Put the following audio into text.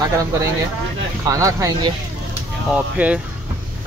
गर्म करेंगे, खाना खाएंगे और फिर।